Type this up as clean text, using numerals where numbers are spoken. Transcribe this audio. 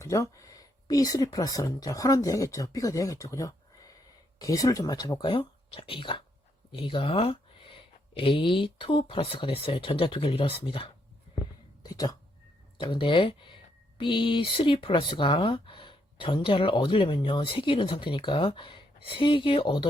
그죠? B3 플러스는 자, 환원돼야겠죠. B가 돼야겠죠. 그죠? 개수를 좀 맞춰볼까요? 자, A가 A2 플러스가 됐어요. 전자 두 개를 잃었습니다. 됐죠? 자, 근데 B3 플러스가 전자를 얻으려면요, 3개 잃은 상태니까 3개 얻어.